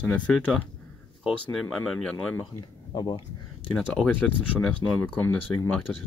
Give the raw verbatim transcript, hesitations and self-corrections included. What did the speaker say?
Dann der Filter rausnehmen, einmal im Jahr neu machen. Aber den hat er auch jetzt letztens schon erst neu bekommen, deswegen mache ich das jetzt.